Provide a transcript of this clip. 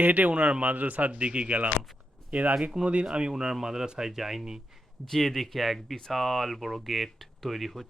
হেঁটে ওনার মাদ্রাসার দিকে গেলাম। এর আগে কোনো দিন আমি ওনার মাদ্রাসায় যাইনি। যেয়ে দেখি এক বিশাল বড় গেট তৈরি হচ্ছে।